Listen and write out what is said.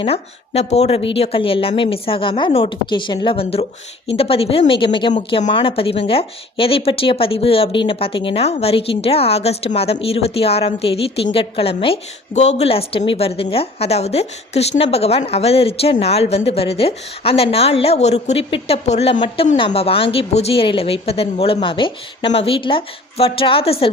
நான் போடுற வீடியோக்கள் எல்லாமே மிஸ் ஆகாமல் நோட்டிஃபிகேஷனில் வந்துடும். இந்த பதிவு மிக மிக முக்கியமான பதிவுங்க. எதை பற்றிய பதிவு அப்படின்னு பார்த்தீங்கன்னா, வருகின்ற ஆகஸ்ட் மாதம் 26ஆம் தேதி திங்கட்கிழமை கோகுல அஷ்டமி வருதுங்க. அதாவது கிருஷ்ண பகவான் அவதரித்த நாள் வருது. அந்த நாளில் ஒரு குறிப்பிட்ட பொருளை மட்டும் நம்ம வாங்கி பூஜை அறையில் வைப்பதன் மூலமாகவே நம்ம வீட்டில் வற்றாத செல்வம்.